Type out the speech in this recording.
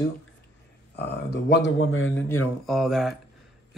The Wonder Woman, you know, all that.